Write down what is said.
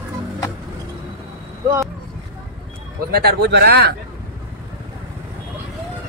उसमें तरबूज भरा।